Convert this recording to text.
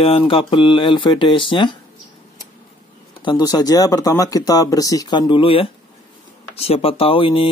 Dan kabel LVDS-nya tentu saja pertama kita bersihkan dulu ya. Siapa tahu ini